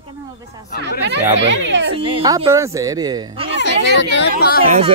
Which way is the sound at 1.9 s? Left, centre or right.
Centre.